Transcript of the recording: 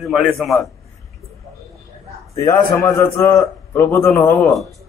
माळी समाज, तर या समाजाचं प्रबोधन व्हावं.